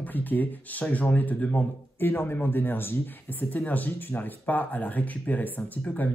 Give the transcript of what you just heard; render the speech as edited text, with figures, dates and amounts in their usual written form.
Compliqué, chaque journée te demande énormément d'énergie et cette énergie, tu n'arrives pas à la récupérer. C'est un petit peu comme